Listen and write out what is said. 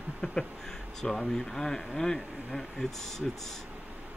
So I mean, it's.